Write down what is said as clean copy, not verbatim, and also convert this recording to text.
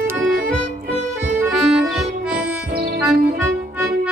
(no speech)